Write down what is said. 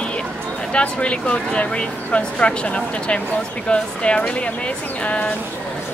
Does really go to the reconstruction of the temples because they are really amazing and